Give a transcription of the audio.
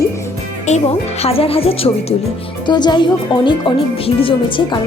এবং হাজার হাজার ছবি তুলি। তো যাই হোক, অনেক অনেক ভিড় জমেছে, কারণ।